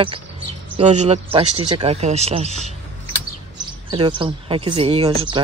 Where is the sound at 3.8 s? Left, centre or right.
Centre.